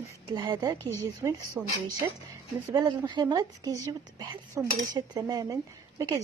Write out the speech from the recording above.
نفضل هذا كيجي زوين في السندويشات. بالنسبة لهاد المخيمرات كيجيو بحال السندويشات تماما، ما.